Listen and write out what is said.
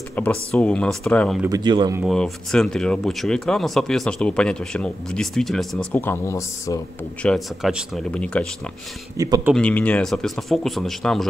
Образцовый мы настраиваем либо делаем в центре рабочего экрана, соответственно, чтобы понять вообще, ну, в действительности, насколько оно у нас получается качественно либо некачественно. И потом, не меняя, соответственно, фокуса, начинаем уже.